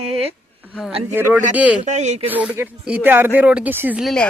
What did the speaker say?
हे आणि हे रोडगे. इकडे रोडगे. इथे अर्धे रोडगे शिजलेले.